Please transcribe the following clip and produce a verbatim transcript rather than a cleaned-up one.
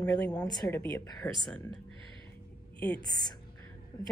Really wants her to be a person. It's